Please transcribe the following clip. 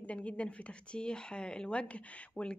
جدا في تفتيح الوجه.